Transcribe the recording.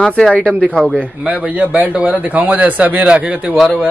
कहाँ से आइटम दिखाओगे? मैं भैया बेल्ट वगैरह दिखाऊंगा, जैसे अभी राखी का त्योहार वगैरह।